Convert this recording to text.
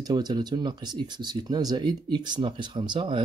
36 ناقص x أس 2 زائد x ناقص 5.